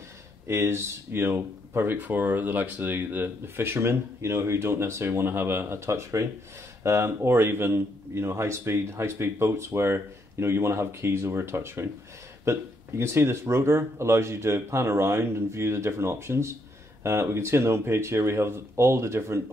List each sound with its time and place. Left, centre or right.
0.5 s a man's voice: right
2.0 s a man's voice: right